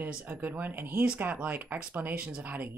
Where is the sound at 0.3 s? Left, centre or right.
Right.